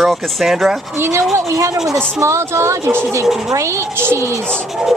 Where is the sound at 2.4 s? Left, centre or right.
Right.